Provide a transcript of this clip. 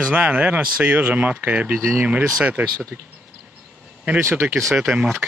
Не знаю, наверное, с ее же маткой объединим. Или с этой все-таки. Или все-таки с этой маткой.